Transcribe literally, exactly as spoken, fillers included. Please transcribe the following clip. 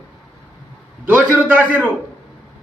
దోసిరు దాసిరు.